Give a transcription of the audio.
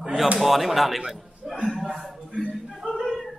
យកពណ៌នេះមកដាក់នេះវិញ។